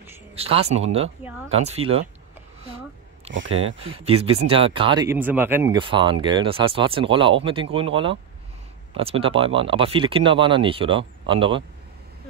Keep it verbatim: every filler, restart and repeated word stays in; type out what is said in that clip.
Straßenhunde? Ja. Ganz viele? Ja. Okay. Wir, wir sind ja gerade eben sind wir Rennen gefahren, gell? Das heißt, du hast den Roller auch mit den grünen Roller, als wir dabei waren. Aber viele Kinder waren da nicht, oder? Andere?